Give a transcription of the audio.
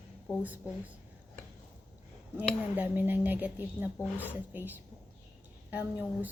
Post, post. Ngayon, ang dami ng negative na post sa Facebook. Alam niyo,